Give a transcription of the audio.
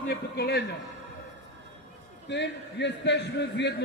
Pokolenia. W tym jesteśmy zjednoczeni.